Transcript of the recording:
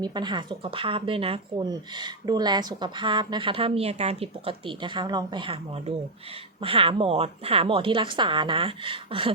มีปัญหาสุขภาพด้วยนะคุณดูแลสุขภาพนะคะ ถ้ามีอาการผิดปกตินะคะ ลองไปหาหมอดู มาหาหมอที่รักษานะ